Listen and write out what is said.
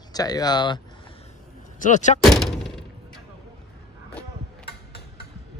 Chạy rất là chắc.